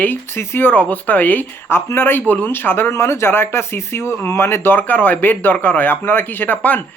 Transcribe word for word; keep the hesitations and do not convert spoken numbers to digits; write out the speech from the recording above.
এই সিসিওর অবস্থা এই। আপনারাই বলুন, সাধারণ মানুষ যারা একটা সিসিইউ মানে দরকার হয়, বেড দরকার হয়, আপনারা কি সেটা পান?